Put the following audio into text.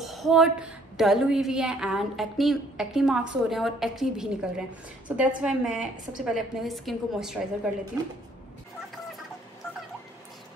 बहुत डल हुई हुई है and acne marks हो रहे हैं और एक्नी भी निकल रहे हैं। सो that's why मैं सबसे पहले अपने स्किन को मॉइस्चराइज़र कर लेती हूँ।